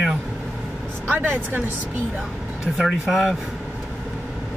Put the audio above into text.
Now. I bet it's gonna speed up. To 35?